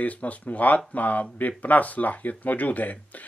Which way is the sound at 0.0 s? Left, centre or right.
Left.